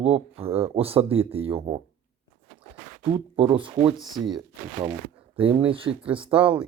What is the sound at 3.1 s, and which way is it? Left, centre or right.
Speech, right.